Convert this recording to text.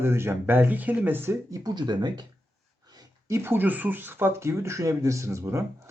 Edeceğim. Belge kelimesi ipucu demek. İpucusuz sıfat gibi düşünebilirsiniz bunu.